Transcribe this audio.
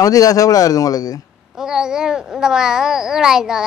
சமுத்தி காசு எவ்வளோ வருது உங்களுக்கு? எங்களுக்கு இந்த மாதம் 7000 ரூபா.